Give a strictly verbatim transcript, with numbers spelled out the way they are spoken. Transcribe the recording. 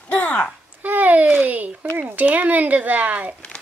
Ah. Hey, we're damn into that.